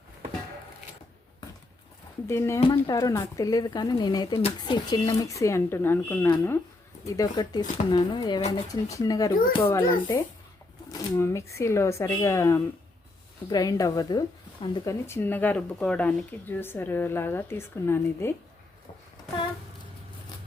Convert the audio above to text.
దీన్ని ఏమంటారో నాకు తెలియదు, కానీ నేనైతే మిక్సీ, చిన్న మిక్సీ అనుకున్నాను. ఇది ఒకటి తీసుకున్నాను. ఏవైనా చిన్న చిన్నగా రుబ్బుకోవాలంటే మిక్సీలో సరిగా గ్రైండ్ అవ్వదు, అందుకని చిన్నగా రుబ్బుకోవడానికి జ్యూసర్ లాగా తీసుకున్నాను ఇది.